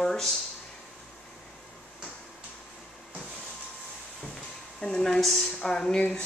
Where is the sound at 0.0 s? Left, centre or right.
Centre.